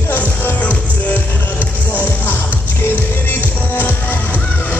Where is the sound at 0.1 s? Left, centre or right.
Left.